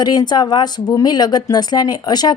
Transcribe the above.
चा वास भूमीलगत नसल्याने अशा.